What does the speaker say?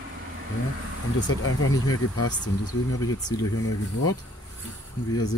Ja, und das hat einfach nicht mehr gepasst und deswegen habe ich jetzt die Löcher neu gebohrt. Und wie ihr seht,